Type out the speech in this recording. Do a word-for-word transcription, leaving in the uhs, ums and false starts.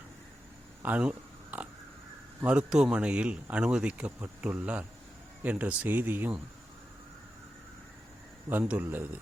அனு மருத்துவமனையில் அனுமதிக்கப்பட்டுள்ளார் என்ற செய்தியும் வந்துள்ளது.